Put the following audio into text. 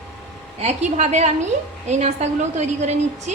একইভাবে আমি এই নাস্তাগুলোও তৈরি করে নিচ্ছি।